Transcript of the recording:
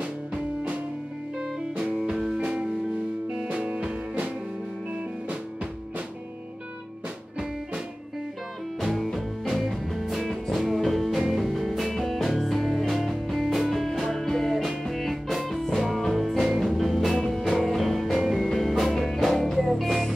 Going back to Detroit, to the basement, with the carpet and the sound of the wind on the blankets.